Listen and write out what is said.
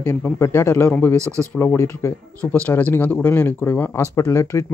படம் இப்போ தியேட்டரில் ரொம்பவே சக்ஸஸ்ஃபுல்லாக ஓடிட்டு இருக்கு. சூப்பர் ஸ்டார் ரஜினிகாந்த் உடல்நிலை குறைவாக ஹாஸ்பிட்டலில் ட்ரீட்மெண்ட்.